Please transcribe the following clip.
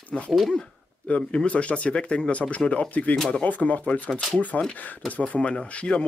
Nach oben. Ihr müsst euch das hier wegdenken, das habe ich nur der Optik wegen mal drauf gemacht, weil ich es ganz cool fand. Das war von meiner China.